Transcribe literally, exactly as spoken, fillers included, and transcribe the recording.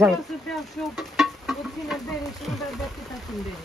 Vreau să beau și eu puțină bere și nu beau decât acum bere.